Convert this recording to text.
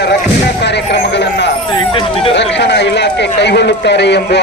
ರಕ್ಷಣಾ ಕಾರ್ಯಕ್ರಮಗಳನ್ನ ರಕ್ಷಣಾ ಇಲಾಖೆ ಕೈಗೊಳ್ಳುತ್ತಾರೆ ಎಂಬ.